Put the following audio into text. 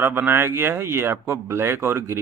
बनाया गया है। ये आपको ब्लैक और ग्रीन।